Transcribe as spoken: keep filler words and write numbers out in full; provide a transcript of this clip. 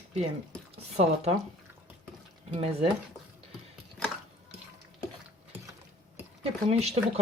Bir salata, meze. Yapımı işte bu kadar.